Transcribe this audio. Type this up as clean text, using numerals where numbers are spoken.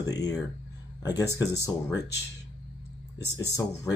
The ear, I guess because it's so rich. It's so rich.